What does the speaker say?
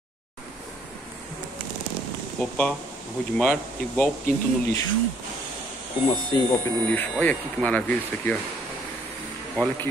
Opa, Rudimar, igual pinto no lixo. Como assim igual pinto no lixo? Olha aqui que maravilha isso aqui, ó. Olha que